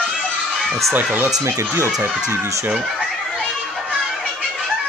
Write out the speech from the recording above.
It's like a let's make a deal type of TV show.